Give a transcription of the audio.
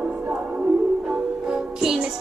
Keen.